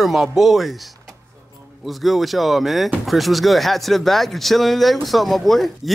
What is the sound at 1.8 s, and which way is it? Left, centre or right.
Speech, centre.